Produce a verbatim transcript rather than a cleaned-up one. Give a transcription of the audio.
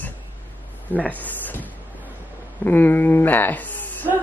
Mess. Mess.